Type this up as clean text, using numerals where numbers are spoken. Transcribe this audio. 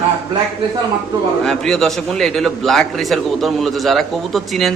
হ্যাঁ, black racer মাত্র 1200। হ্যাঁ প্রিয় দর্শক মূল্য, এটা হলো ব্ল্যাক রেসার কবুতর। মূলত যারা কবুতর চিনেন।